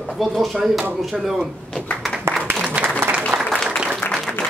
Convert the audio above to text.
כבוד ראש העיר, מר משה ליאון.